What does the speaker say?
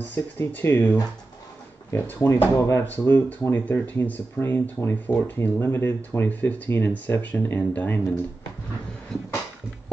62. We got 2012 Absolute, 2013 Supreme, 2014 Limited, 2015 Inception, and Diamond.